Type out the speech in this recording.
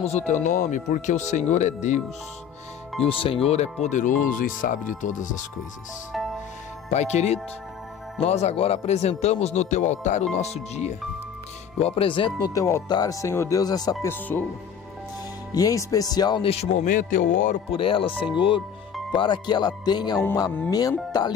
O teu nome, porque o Senhor é Deus e o Senhor é poderoso e sabe de todas as coisas. Pai querido, nós agora apresentamos no teu altar o nosso dia. Eu apresento no teu altar, Senhor Deus, essa pessoa. E em especial neste momento eu oro por ela, Senhor, para que ela tenha uma mentalidade.